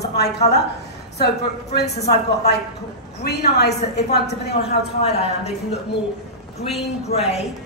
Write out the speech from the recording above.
Eye colour. So for instance, I've got like green eyes that if I'm, depending on how tired I am, they can look more green, grey.